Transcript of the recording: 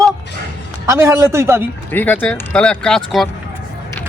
আমি হারলে তুই পাবি। ঠিক আছে, তাহলে এক কাজ কর।